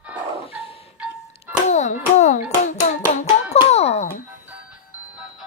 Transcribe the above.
콩, 콩, 콩, 콩, 콩, 콩, 콩.